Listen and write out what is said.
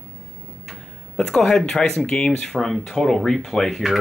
Let's go ahead and try some games from Total Replay here.